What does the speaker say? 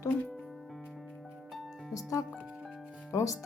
Ось так просто.